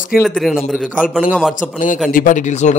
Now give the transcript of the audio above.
ஸ்க்ரீனில் தெரியுற நம்பருக்கு கால் பண்ணுங்கள், வாட்ஸ்அப் பண்ணுங்கள், கண்டிப்பாக டீட்டெயில் சொல்கிறேன்.